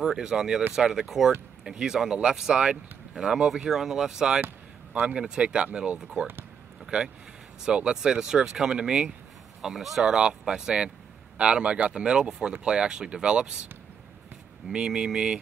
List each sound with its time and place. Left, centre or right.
0.0 s speech: centre
7.6 s speech: centre
9.6 s speech: centre
14.7 s speech: centre